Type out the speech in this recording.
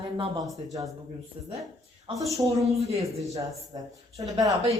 Bahsedeceğiz bugün size. Aslında showroom'umuzu gezdireceğiz size. Şöyle beraber.